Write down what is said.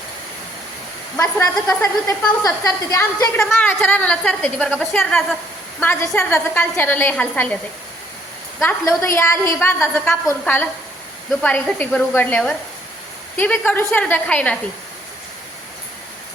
मसराचं कसं बी ते पावसात चरते ते. आमच्या इकडे माळाच्या रानाला चरते ती बरं का, पण शरीराचं, माझ्या शरीराचं कालच्यानं लय हाल चालले ते. घातलं होतं याल हे बांधाचं कापून काल दुपारी घटीभर उघडल्यावर, ती बी कडू शर्ट खायना ती.